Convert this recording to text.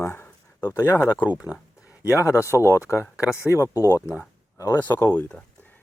Тобто ягода крупна. Ягода солодка, красива, плотна, але соковита.